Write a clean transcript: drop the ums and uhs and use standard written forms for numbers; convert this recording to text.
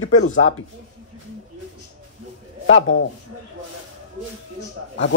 Pelo zap. Tá bom. Agora.